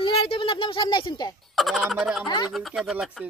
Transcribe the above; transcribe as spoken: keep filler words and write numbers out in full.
নিরাই দেবেন, আপনি আমার সামনে আইছেন কে? আমার আমার এই যে কেদা লাগছে।